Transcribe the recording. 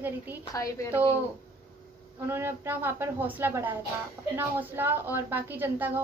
करी थी, तो उन्होंने अपना वहाँ पर हौसला बढ़ाया था, अपना हौसला और बाकी जनता का।